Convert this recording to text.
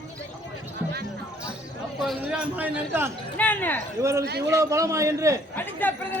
அப்போது துரியோதனன் நினைத்தான், என்ன? இவர்களுக்கு இவ்வளவு பலமா என்று. அடுத்த பிரதமர்.